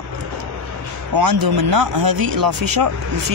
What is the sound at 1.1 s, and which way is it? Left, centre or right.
Speech, right.